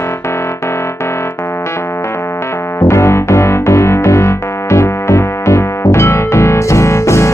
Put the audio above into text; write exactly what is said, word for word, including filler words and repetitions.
(no speech)